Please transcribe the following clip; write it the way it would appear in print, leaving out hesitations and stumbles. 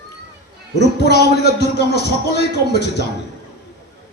রূপপুর আওয়ামী লীগের দুর্গ আমরা সকলেই কম বেশি জানি।